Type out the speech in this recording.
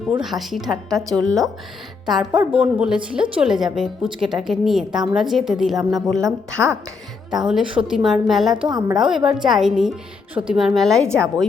হাসি ঠাট্টা চললো। তারপর বোন বলেছিল চলে যাবে পুচকেটাকে নিয়ে, তা আমরা যেতে দিলাম না, বললাম থাক তাহলে সতীমার মেলা তো আমরাও এবার যাইনি, সতীমার মেলায় যাবো।